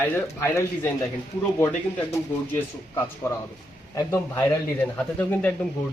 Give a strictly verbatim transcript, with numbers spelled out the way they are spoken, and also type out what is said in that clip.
Viral design দেখেন, পুরো body কিন্তু একদম গর্জিয়াস কাজ করা হবে, একদম ভাইরাল ডিজাইন, হাতেতেও কিন্তু একদম।